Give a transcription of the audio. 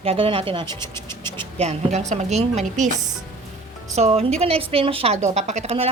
Gagalaw natin na. Yan, hanggang sa maging manipis. So, hindi ko na-explain masyado. Papakita ko na lang.